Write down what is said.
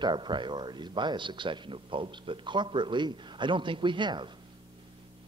Our priorities by a succession of popes, but corporately, I don't think we have.